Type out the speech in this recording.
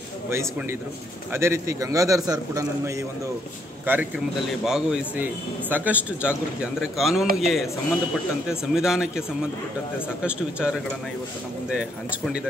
ವಹಿಸಿಕೊಂಡಿದ್ದರು. ಅದೇ ರೀತಿ ಗಂಗಾಧರ್ ಸರ್ ಕೂಡ ಈ ಒಂದು ಕಾರ್ಯಕ್ರಮದಲ್ಲಿ ಭಾಗವಹಿಸಿ ಸಾಕಷ್ಟು ಜಾಗೃತಿ, ಅಂದರೆ ಕಾನೂನಿಗೆ ಸಂಬಂಧಪಟ್ಟಂತೆ, ಸಂವಿಧಾನಕ್ಕೆ ಸಂಬಂಧಪಟ್ಟಂತೆ ಸಾಕಷ್ಟು ವಿಚಾರಗಳನ್ನು ಇವತ್ತು ನಮ್ಮ ಮುಂದೆ ಹಂಚಿಕೊಂಡಿದ್ದಾರೆ.